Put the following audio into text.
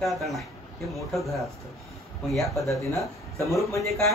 का? तर नाही, हे मोठं घर असतं. मग या पद्धतीनं समरूप म्हणजे काय?